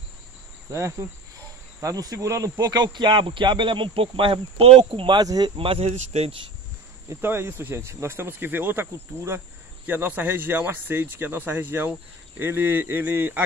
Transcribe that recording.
Certo? Tá nos segurando um pouco é o quiabo. O quiabo ele é um pouco mais resistente. Então é isso, gente. Nós temos que ver outra cultura que a nossa região aceite, que a nossa região ele.